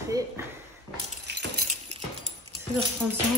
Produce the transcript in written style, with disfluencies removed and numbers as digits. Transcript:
16h35.